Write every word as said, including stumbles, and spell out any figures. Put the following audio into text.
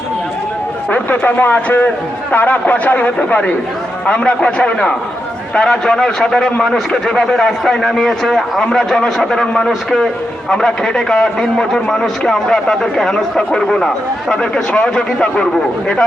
ঊর্ধ্বতম আছে, তারা কসাই হতে পারে, আমরা কসাই না। তারা জনসাধারণ মানুষকে যেভাবে রাস্তায় নামিয়েছে, আমরা জনসাধারণ মানুষকে, আমরা খেটে খাওয়া দিনমজুর মানুষকে আমরা তাদেরকে হেনস্থা করব না, তাদেরকে সহযোগিতা করব। এটা।